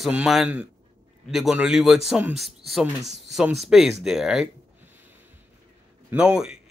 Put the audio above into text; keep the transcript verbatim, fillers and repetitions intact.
Some man, they're gonna leave out some some some space there, right? Now,